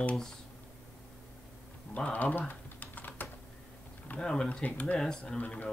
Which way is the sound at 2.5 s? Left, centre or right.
Left.